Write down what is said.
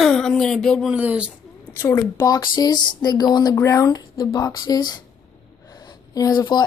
I'm going to build one of those sort of boxes that go on the ground, the boxes. And it has a flat.